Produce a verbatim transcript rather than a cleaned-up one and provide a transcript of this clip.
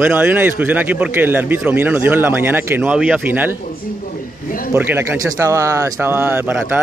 Bueno, hay una discusión aquí porque el árbitro Mina nos dijo en la mañana que no había final, porque la cancha estaba, estaba desbaratada.